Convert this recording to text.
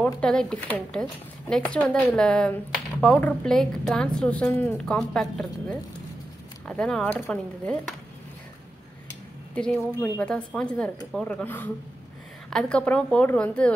டோட்டலாக different. Next வந்து அதில் powder plague translucent compact இருந்தது. அதான் நான் ஆர்டர் பண்ணியிருந்தது. திடீர்னு ஓப்பன் பண்ணி பார்த்தா ஸ்பாஞ்சு தான் இருக்குது, பவுட்ரு காணும். அதுக்கப்புறமா பவுட்ரு வந்து